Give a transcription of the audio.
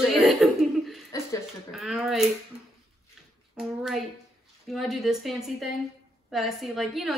It's just sugar. All right. All right. You want to do this fancy thing that I see, like, you know,